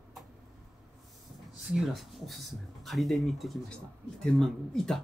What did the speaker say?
杉浦さんおすすめの仮殿に行ってきました。天満宮板。